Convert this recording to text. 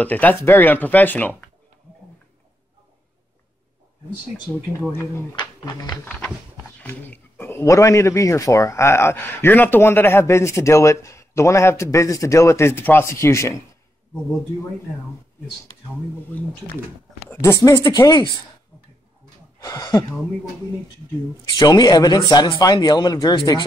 With this. That's very unprofessional. Okay. Have a seat so we can go ahead and get all this straight away. What do I need to be here for? You're not the one that I have business to deal with. The one I have business to deal with is the prosecution. What we'll do right now is tell me what we need to do. Dismiss the case. Okay, hold on. Tell me what we need to do. Show me evidence satisfying the element of jurisdiction.